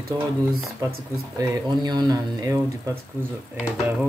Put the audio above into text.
All those particles, onion and all the particles that.